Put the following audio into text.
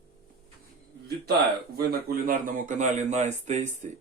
Вітаю! Ви на кулінарному каналі Nice Tasty.